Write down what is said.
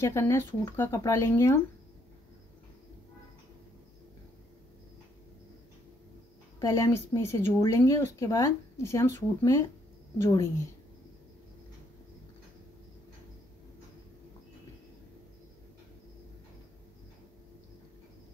क्या करना है, सूट का कपड़ा लेंगे हम, पहले हम इसमें इसे जोड़ लेंगे, उसके बाद इसे हम सूट में जोड़ेंगे।